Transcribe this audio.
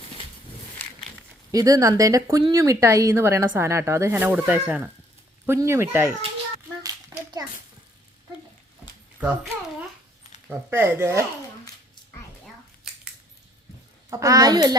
ഇത് നന്ദേന്റെ കുഞ്ഞു മിഠായി എന്ന് പറയുന്ന സാധനം കേട്ടോ. അത് ഹെന കൊടുത്തയച്ചാണ് കുഞ്ഞു മിഠായി. ആയുമല്ല.